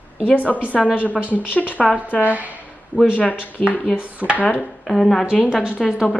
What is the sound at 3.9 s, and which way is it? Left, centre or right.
Speech, right.